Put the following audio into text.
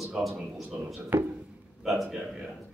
Skanskan kustannukset pätkääkään.